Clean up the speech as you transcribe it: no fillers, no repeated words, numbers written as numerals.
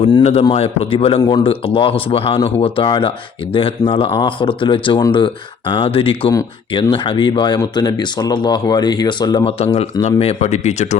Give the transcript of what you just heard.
ഉന്നതമായ പ്രതിഫലം കൊണ്ട് അള്ളാഹു സുബ്ഹാനഹു വതആല ഇദ്ദേഹത്തെ നാളെ ആഖിറത്തിൽ വെച്ചുകൊണ്ട് ആദരിക്കും എന്ന് ഹബീബായ മുത്തുനബി സല്ലല്ലാഹു അലൈഹി വസല്ലമ തങ്ങൾ നമ്മെ പഠിപ്പിച്ചിട്ടുണ്ട്.